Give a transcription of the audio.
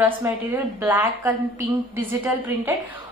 Dress material black and pink digital printed.